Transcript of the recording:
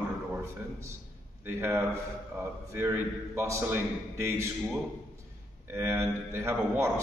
Orphans. They have a very bustling day school, and they have a water